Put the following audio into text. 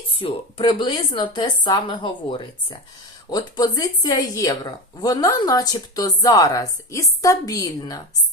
Приблизно те саме говориться. От позиція євро, вона начебто зараз і стабільна.